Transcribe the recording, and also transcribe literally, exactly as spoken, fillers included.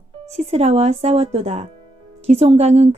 시스라와 싸웠도다. 기손강은.